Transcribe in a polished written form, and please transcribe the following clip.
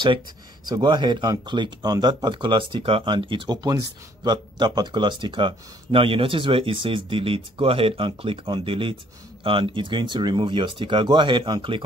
Checked. So go ahead and click on that particular sticker and it opens that particular sticker. Now you notice where it says delete. Go ahead and click on delete and it's going to remove your sticker. Go ahead and click